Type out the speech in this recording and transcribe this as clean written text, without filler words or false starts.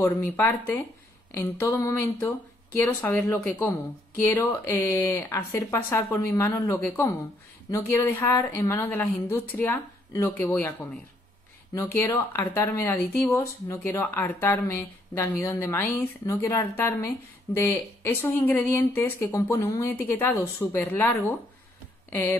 Por mi parte, en todo momento quiero saber lo que como, quiero hacer pasar por mis manos lo que como. No quiero dejar en manos de las industrias lo que voy a comer. No quiero hartarme de aditivos, no quiero hartarme de almidón de maíz, no quiero hartarme de esos ingredientes que componen un etiquetado súper largo.